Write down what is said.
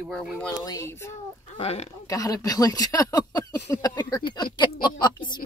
Where we want to leave. Right. Got it, Billy Joe. You know you're gonna get lost.